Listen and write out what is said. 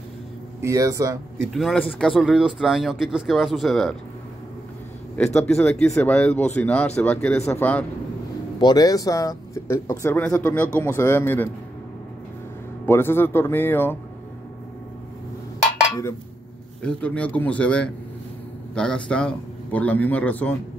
Y esa, y tú no le haces caso al ruido extraño, ¿qué crees que va a suceder? Esta pieza de aquí se va a desbocinar, se va a querer zafar. Por esa, observen ese tornillo como se ve, miren. Por eso ese tornillo, miren, ese tornillo como se ve, está gastado por la misma razón.